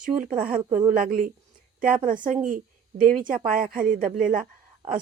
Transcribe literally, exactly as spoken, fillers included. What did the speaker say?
शूलप्रहार करू लागली. त्या प्रसंगी देवीच्या पायाखाली दबलेला.